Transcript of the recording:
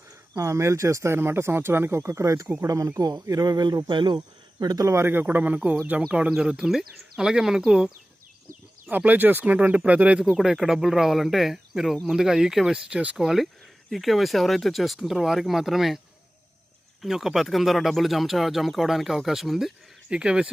మేలు చేస్తాయన్నమాట. సంవత్సరానికి ఒక్కొక్క రైతుకు కూడా మనకు 20,000 రూపాయలు విడతల వారీగా కూడా మనకు జమ కావడం జరుగుతుంది. అలాగే మనకు అప్లై చేసుకున్నటువంటి ప్రతి రైతుకు కూడా ఇక్కడ డబ్బులు రావాలంటే మీరు ముందుగా ఈకేవైసీ చేసుకోవాలి. ఈకేవైసీ ఎవరైతే చేసుకుంటారో వారికి మాత్రమే ఈ యొక్క పథకం ద్వారా డబ్బులు జమ కావడానికి అవకాశం ఉంది. ఈకేవైసీ.